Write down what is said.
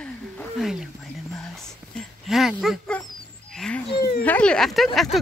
Hallo, meine Maus. Hallo. Hallo. Hallo. Achtung, Achtung.